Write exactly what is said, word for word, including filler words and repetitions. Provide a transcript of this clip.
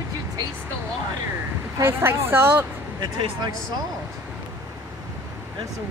You taste the water? It tastes like salt. It tastes like salt. That's the